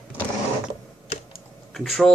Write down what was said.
Control.